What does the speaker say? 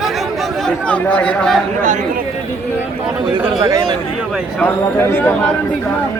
বিসমিল্লাহির রহমানির রহিম। বাংলাদেশ জামায়াতে ইসলামী।